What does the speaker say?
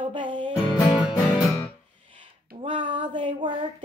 Bay. While they worked.